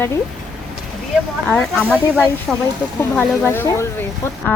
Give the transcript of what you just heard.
আর আমাদের বাড়ির সবাই তো খুব ভালোবাসে।